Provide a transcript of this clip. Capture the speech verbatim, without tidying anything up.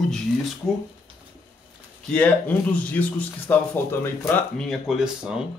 O disco, que é um dos discos que estava faltando aí pra minha coleção.